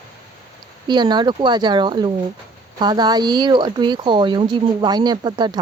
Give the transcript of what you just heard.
ပြီးတော့နောက်တစ်ခုကကြတော့အဲ့လိုဘာသာရေးတို့အတွေးခေါ်ယုံကြည်မှုပိုင်းနဲ့ပတ်သက်တာ။